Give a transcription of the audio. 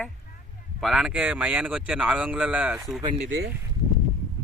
పొలానికి మయ్యానికి వచ్చే 4 అంగుళాల సూప్ అండి ఇది.